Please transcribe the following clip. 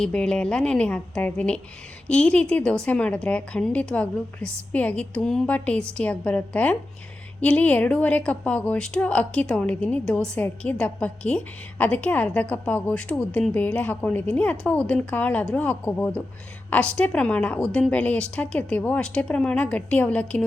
ಬೇಳೆ ಎಲ್ಲ ನೆನೆ ಹಾಕ್ತಾಯಿದ್ದೀನಿ. ಈ ರೀತಿ ದೋಸೆ ಮಾಡಿದ್ರೆ ಖಂಡಿತವಾಗ್ಲೂ ಕ್ರಿಸ್ಪಿಯಾಗಿ ತುಂಬ ಟೇಸ್ಟಿಯಾಗಿ ಬರುತ್ತೆ. ಇಲ್ಲಿ 2.5 ಕಪ್ ಆಗುವಷ್ಟು ಅಕ್ಕಿ ತೊಗೊಂಡಿದ್ದೀನಿ, ದೋಸೆ ಅಕ್ಕಿ, ದಪ್ಪಕ್ಕಿ. ಅದಕ್ಕೆ ಅರ್ಧ ಕಪ್ ಆಗುವಷ್ಟು ಉದ್ದಿನ ಬೇಳೆ ಹಾಕ್ಕೊಂಡಿದ್ದೀನಿ, ಅಥವಾ ಉದ್ದಿನ ಕಾಳಾದರೂ ಹಾಕ್ಕೋಬೋದು. ಅಷ್ಟೇ ಪ್ರಮಾಣ ಉದ್ದಿನ ಬೇಳೆ ಎಷ್ಟು ಹಾಕಿರ್ತೀವೋ ಅಷ್ಟೇ ಪ್ರಮಾಣ ಗಟ್ಟಿ ಅವಲಕ್ಕಿನೂ.